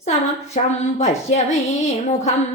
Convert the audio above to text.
സമക്ഷം പശ്യ may മുഖം.